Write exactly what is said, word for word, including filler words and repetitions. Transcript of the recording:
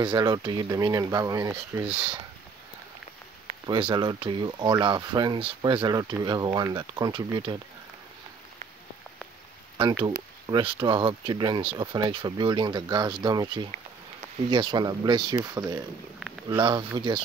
Praise the Lord to you, Dominion Bible Ministries. Praise the Lord to you, all our friends. Praise the Lord to you, everyone that contributed. And to Restore Hope Children's Orphanage for building the girls' dormitory. We just want to bless you for the love. We just